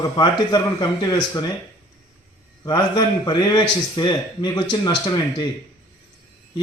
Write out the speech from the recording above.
ఒక పార్టీ తరఫున కమిటీ వేసుకొని రాజధానిని పర్యవేక్షిస్తే మీకు వచ్చిన నష్టం ఏంటి?